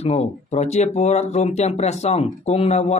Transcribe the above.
ធ្ងរ។ ប្រជាពលរដ្ឋរួមទាំងព្រះសង្ឃគង់នៅវត្ត